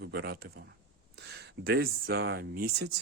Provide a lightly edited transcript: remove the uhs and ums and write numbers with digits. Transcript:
Вибирати вам. Десь за місяць.